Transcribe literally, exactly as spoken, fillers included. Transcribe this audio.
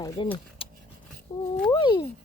เด้อนี่ โอ้ย